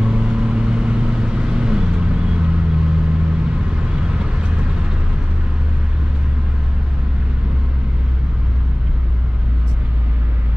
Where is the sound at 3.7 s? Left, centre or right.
Right.